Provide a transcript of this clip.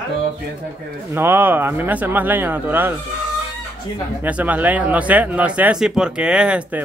Todos piensan que No, a mí me hace más leña natural. Me hace más leña. No sé si porque es.